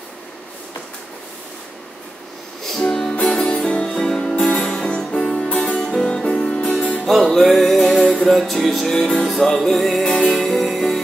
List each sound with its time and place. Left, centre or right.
2.6 s music: centre
3.2 s music: left
3.9 s music: centre
5.5 s music: left
5.8 s music: centre
6.3 s music: left
7.1 s music: centre